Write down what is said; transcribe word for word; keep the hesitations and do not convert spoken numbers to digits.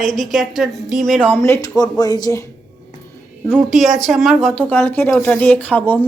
এদিকে একটা ডিমের অমলেট করবো। এই যে রুটি আছে আমার গতকালকের, ওটা দিয়ে খাবো।